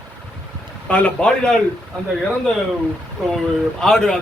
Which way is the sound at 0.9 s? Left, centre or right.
Centre.